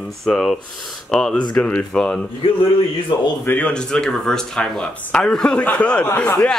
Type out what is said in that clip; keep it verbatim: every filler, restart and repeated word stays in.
So, oh, this is gonna be fun. You could literally use the old video and just do like a reverse time lapse. I really could. Yeah.